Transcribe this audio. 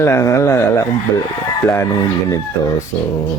Lang, ala akong planong ganito. So,